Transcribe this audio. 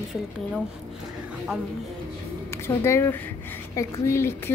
Filipino. So they're like really cute.